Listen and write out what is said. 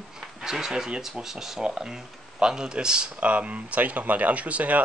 Beziehungsweise jetzt, wo es das so anbandelt ist, zeige ich nochmal die Anschlüsse her.